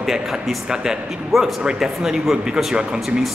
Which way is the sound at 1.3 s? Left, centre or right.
Centre.